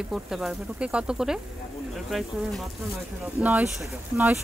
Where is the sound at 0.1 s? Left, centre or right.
Centre.